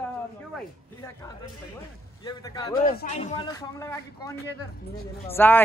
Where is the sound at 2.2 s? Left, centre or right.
Centre.